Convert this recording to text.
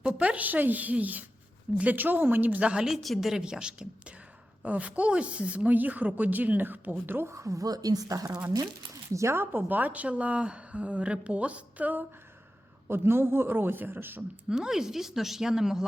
По-перше, для чого мені взагалі ці дерев'яшки? В когось з моїх рукодільних подруг в інстаграмі я побачила репост одного розіграшу. Ну і, звісно ж, я не могла.